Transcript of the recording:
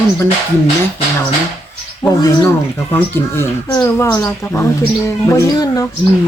นเพิ่นกินแหมกินเหล้าแหมบ่ให้น้องเจ้าของกินเอง เออเว้าแล้วเจ้าของกินเองบ่ยืนเนาะ